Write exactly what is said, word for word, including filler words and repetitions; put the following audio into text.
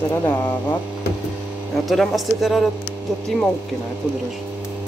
Teda dávat. Já to dám asi teda do, do té mouky, ne, to droždí.